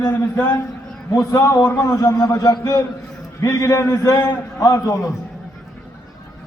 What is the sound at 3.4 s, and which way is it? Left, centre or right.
A man's voice, left.